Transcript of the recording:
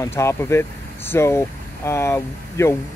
On top of it. So, you know,